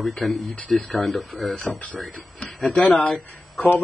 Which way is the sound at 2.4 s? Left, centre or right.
Centre.